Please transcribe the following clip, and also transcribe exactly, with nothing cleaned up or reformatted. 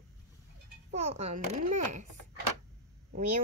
What a mess. We